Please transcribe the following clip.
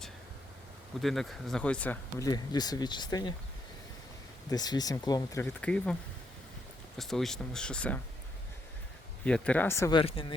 Будинок знаходиться в лісовій частині, десь 8 км від Києва по столичному шосе. Є тераса верхня.